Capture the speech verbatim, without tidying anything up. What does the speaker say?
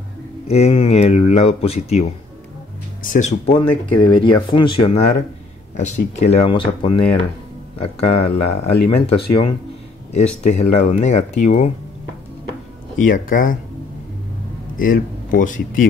en el lado positivo. Se supone que debería funcionar, así que le vamos a poner acá la alimentación. Este es el lado negativo y acá el positivo.